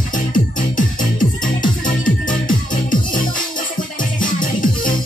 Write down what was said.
Música de movimiento involuntario, de lunes a domingo se vuelve necesario.